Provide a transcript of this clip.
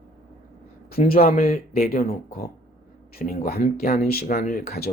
분주함을 내려놓고 주님과 함께하는 시간을 가져.